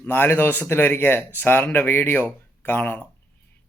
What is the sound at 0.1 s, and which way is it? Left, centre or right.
Speech, left.